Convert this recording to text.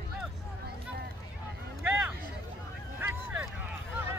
Cam!